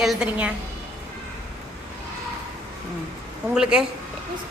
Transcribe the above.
எழுதுறீங்க? உங்களுக்கு?